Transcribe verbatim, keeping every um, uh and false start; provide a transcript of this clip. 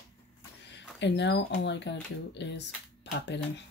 And now all I gotta do is pop it in.